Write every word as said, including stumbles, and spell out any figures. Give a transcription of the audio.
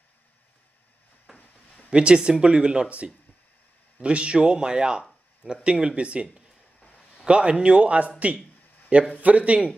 Which is simple, you will not see. Drishyo maya, nothing will be seen. Ka anyo asti, everything.